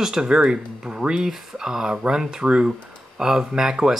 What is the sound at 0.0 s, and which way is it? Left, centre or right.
A man's voice, centre.